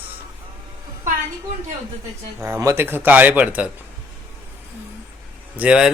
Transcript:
पाणी कोण ठेवतं त्याच्यात? हा, मग ते काळे पडतात. जेवायला.